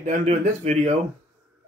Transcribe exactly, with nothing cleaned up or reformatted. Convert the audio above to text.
Done doing this video.